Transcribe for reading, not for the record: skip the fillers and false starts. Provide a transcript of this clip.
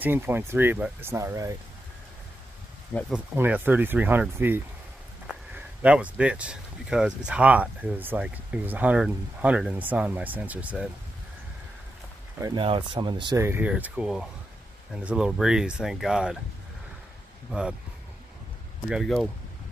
18.3, but it's not right. I'm only at 3,300 feet. That was bitch because it's hot. It was 100 in the sun, my sensor said. Right now it's some in the shade here. It's cool. And there's a little breeze, thank God. But we gotta go.